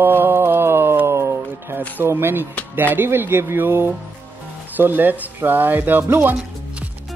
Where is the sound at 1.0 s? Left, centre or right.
Right.